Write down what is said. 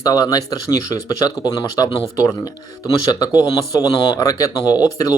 Стала найстрашнішою з початку повномасштабного вторгнення, тому що такого масованого ракетного обстрілу.